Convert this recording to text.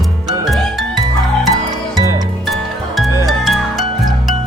둘, 셋, 넷.